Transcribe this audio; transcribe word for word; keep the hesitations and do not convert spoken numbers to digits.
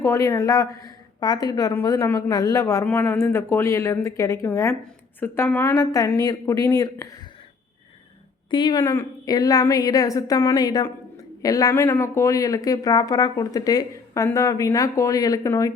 கோழியை நல்லா பார்த்துக்கிட்டு வரும்போது நமக்கு நல்ல வருமானம் வந்து இந்த கோழியிலேருந்து கிடைக்குங்க. சுத்தமான தண்ணீர், குடிநீர், தீவனம் எல்லாமே, இட சுத்தமான இடம் எல்லாமே நம்ம கோழிகளுக்கு ப்ராப்பராக கொடுத்துட்டு வந்தோம் அப்படின்னா கோழிகளுக்கு நோய்.